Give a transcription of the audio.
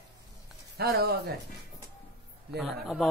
ठहरो आगे। हाँ, अब।